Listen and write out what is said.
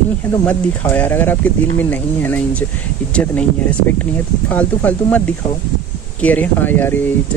नहीं है तो मत दिखाओ यार। अगर आपके दिल में नहीं है ना इज्जत नहीं है, रिस्पेक्ट नहीं है, तो फालतू फालतू मत दिखाओ कि अरे हाँ यार ये इज्जत।